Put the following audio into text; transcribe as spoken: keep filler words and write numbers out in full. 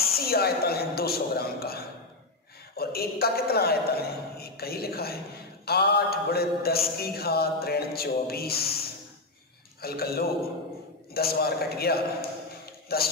अस्सी आयतन है दो सौ ग्राम का, और एक का कितना आयतन है, एक का ही लिखा है, आठ बड़े दस की घात ऋण चौबीस। हल कर लो, दस बार कट गया, दस।